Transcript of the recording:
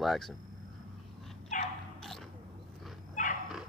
Relaxing.